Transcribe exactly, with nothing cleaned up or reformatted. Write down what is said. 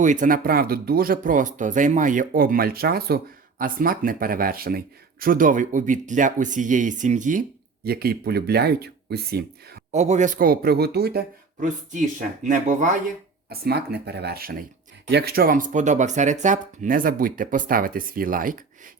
Готується направду дуже просто, займає обмаль часу, а смак неперевершений. Чудовий обід для усієї сім'ї, який полюбляють усі. Обов'язково приготуйте, простіше не буває, а смак неперевершений. Якщо вам сподобався рецепт, не забудьте поставити свій лайк.